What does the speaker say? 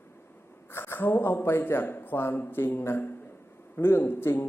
เขาเอาไปจากความจริงนะ เรื่องจริง